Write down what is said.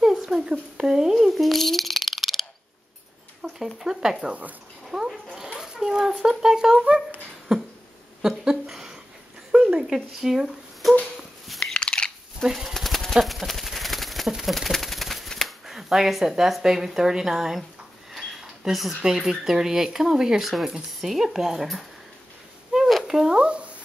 It's my good baby. Okay, flip back over. Huh? You want to flip back over? Look at you. Boop. Like I said, that's baby 39. This is baby 38. Come over here so we can see it better. There we go.